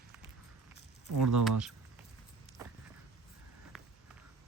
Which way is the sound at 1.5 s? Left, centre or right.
Centre.